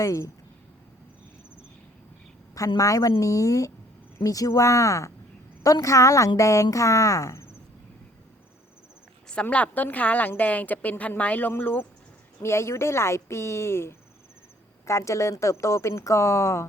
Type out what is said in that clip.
ย พันไม้วันนี้ มีชื่อว่า ต้นค้าหลังแดงค่ะ สำหรับต้นค้าหลังแดงจะเป็นพันไม้ล้มลุก มีอายุได้หลายปี การเจริญเติบโตเป็นกอ